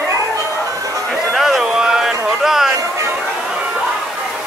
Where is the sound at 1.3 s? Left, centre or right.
Centre.